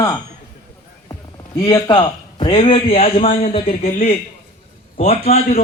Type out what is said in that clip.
ఈ యొక్క ప్రైవేటు యాజమాన్యం దగ్గరికి వెళ్ళి కోట్లాది.